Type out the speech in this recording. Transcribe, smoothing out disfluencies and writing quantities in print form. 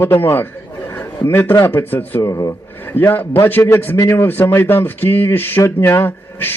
По домах. Не трапиться цього. Я бачив, як змінювався Майдан в Києві щодня.